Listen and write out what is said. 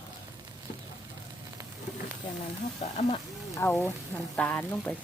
จากนั้นเราก็เอาน้ำตาลลงไป